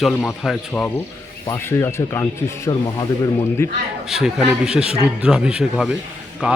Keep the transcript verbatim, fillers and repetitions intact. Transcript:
জল মাথায় ছোঁয়াবো। পাশেই আছে কাঞ্চীশ্বর মহাদেবের মন্দির, সেখানে বিশেষ রুদ্রাভিষেক হবে। কাল।